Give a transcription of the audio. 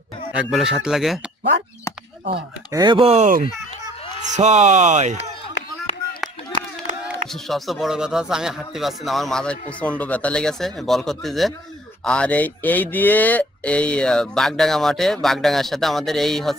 এক বলে 7 লাগে এবং 6। সবচেয়ে বড় কথা হচ্ছে আমি হাঁটতে পারছি না, আমার মাথায় প্রচন্ড ব্যথা লেগেছে বল করতে যে। আর এই দিয়ে এই বাগডাঙ্গা মাঠে বাগডাঙ্গার সাথে আমাদের এই হচ্ছে।